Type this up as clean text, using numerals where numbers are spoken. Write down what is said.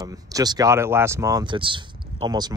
Just got it last month. It's almost